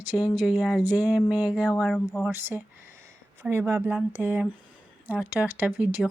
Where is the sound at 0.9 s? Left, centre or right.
Centre.